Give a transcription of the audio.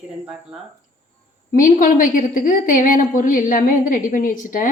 பார்க்கலாம். மீன் குழம்பு வைக்கிறதுக்கு தேவையான பொருள் எல்லாமே வந்து ரெடி பண்ணி வச்சுட்டேன்.